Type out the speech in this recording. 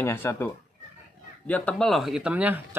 Satu. Dia tebel loh hitamnya.